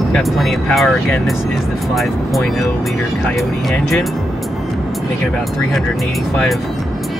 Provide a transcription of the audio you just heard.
Got plenty of power. Again, this is the 5.0 liter Coyote engine, making about 385